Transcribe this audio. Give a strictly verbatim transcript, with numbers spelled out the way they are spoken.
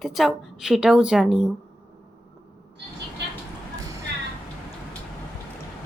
চাও সেটাও জানিও।